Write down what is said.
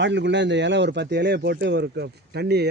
பாட்டிலுக்குள்ளே இந்த இலை ஒரு 10 இலையை போட்டு ஒரு தண்ணி.